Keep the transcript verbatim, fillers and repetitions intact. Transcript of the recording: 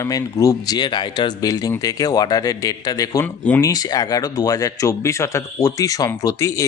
Group J, Writers Building থেকে। অর্ডারের ডেটটা দেখুন, উনিশ এগারো দু হাজার চব্বিশ, অর্থাৎ অতি সম্প্রতি। এই।